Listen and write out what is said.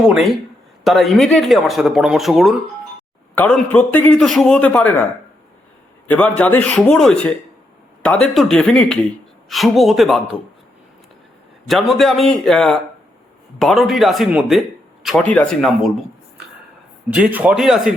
নেই, তারা ইমিডিয়েটলি আমার সাথে পরামর্শ করুন, কারণ প্রত্যেকেরই তো শুভ হতে পারে না। এবার যাদের শুভ রয়েছে তাদের তো ডেফিনেটলি শুভ হতে বাধ্য। যার মধ্যে আমি 12টি রাশির মধ্যে 6টি রাশির নাম বলবো। যে 6টি রাশির